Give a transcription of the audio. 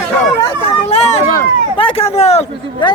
Kamrul.